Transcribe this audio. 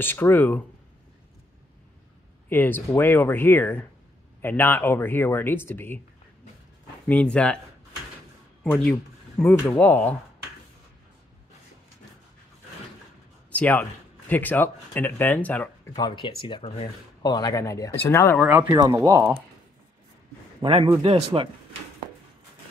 Screw is way over here and not over here where it needs to be, means that when you move the wall, see how it picks up and it bends? You probably can't see that from here. Hold on, I got an idea. So now that we're up here on the wall, when I move this, look.